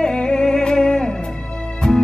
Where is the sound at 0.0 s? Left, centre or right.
Left.